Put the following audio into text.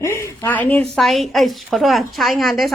นะอันนี้ไซส์เอ้ยขอโทษค่ะใช้งานได้